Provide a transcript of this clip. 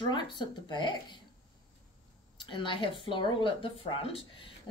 Stripes at the back, and they have floral at the front.